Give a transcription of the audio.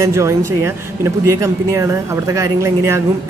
ഞാൻ ജോയിൻ ചെയ്യാം. പിന്നെ പുതിയ കമ്പനിയാണ്, അവിടുത്തെ കാര്യങ്ങൾ എങ്ങനെയാകും.